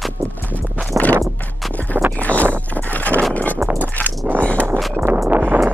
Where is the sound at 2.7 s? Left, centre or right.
Left.